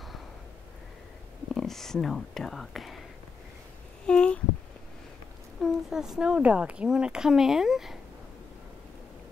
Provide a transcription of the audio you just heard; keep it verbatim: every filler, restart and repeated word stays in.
You snow dog. Hey, it's a snow dog. You wanna come in?